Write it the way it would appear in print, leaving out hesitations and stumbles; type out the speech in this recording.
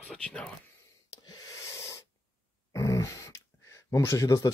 Zacinałem. Bo muszę się dostać.